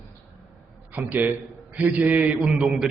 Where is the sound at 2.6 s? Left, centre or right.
Centre.